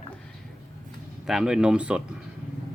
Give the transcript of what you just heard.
ตามด้วยนมสด